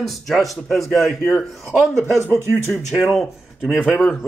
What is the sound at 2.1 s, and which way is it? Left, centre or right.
Speech, right.